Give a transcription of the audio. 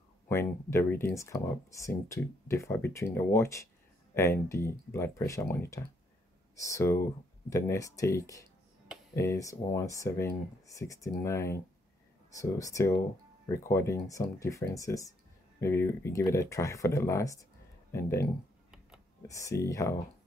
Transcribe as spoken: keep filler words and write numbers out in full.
When the readings come up, seem to differ between the watch and the blood pressure monitor. So the next take is one one seven sixty-nine. So still recording some differences. Maybe we give it a try for the last and then see how.